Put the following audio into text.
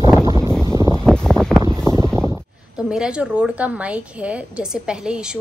तो मेरा जो रोड का माइक है, जैसे पहले इशू